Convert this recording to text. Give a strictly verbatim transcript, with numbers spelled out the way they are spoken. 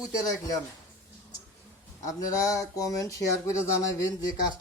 পুঁতে রাখলাম। আপনারা কমেন্ট শেয়ার করে জানাবেন যে কাজ।